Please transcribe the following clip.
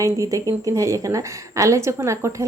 ᱤᱧ ᱫᱤ ᱛᱟᱹᱠᱤᱱ ᱠᱤᱱ ᱦᱮᱡ ᱟᱠᱟᱱᱟ᱾ ᱟᱞᱮ ᱡᱚᱠᱷᱚᱱ ᱟᱠᱚ ᱴᱷᱮᱱ